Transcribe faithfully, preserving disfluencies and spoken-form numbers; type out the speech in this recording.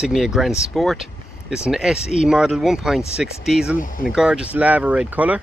Insignia Grand Sport. It's an S E model, one point six diesel in a gorgeous lava red colour.